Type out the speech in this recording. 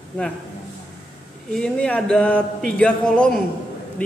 Nah, ini ada 3 kolom di